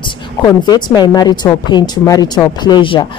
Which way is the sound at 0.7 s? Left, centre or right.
Centre.